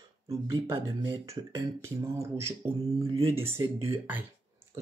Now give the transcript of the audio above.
N'oublie pas de mettre un piment rouge au milieu de ces deux ails.